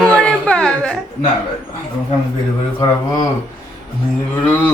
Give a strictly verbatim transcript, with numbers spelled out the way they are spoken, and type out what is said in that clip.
ওরে বাবা। না না, তোমাকে আমি বেরো বেরো করাবো, বেরো বেরো।